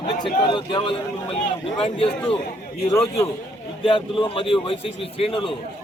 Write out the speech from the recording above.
Public సెక్టార్లో తేవాలని మిమ్మల్ని డిమాండ్ చేస్తూ, ఈ రోజు విద్యార్థులు మరియు వైసీపీ శ్రేణులు.